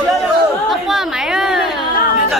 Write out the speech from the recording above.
Txhob quaj Maiv.